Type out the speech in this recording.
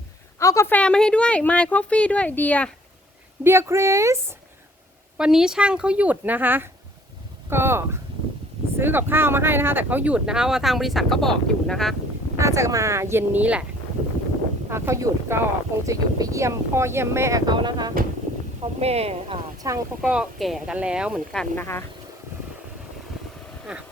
เอากาแฟมาให้ด้วย my coffee ด้วย dear dear Chris วันนี้ช่างเขาหยุดนะคะ ก็ซื้อกับข้าวมาให้นะคะ แต่เขาหยุดนะคะ ว่าทางบริษัทก็บอกอยู่นะคะ น่าจะมาเย็นนี้แหละ ถ้าเขาหยุดก็คงจะหยุดไปเยี่ยมพ่อเยี่ยมแม่เขานะคะ เพราะแม่ช่างเขาก็แก่กันแล้วเหมือนกันนะคะ อ่ะ